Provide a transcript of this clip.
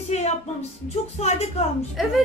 Şey yapmamışsın. Çok sade kalmış. Evet.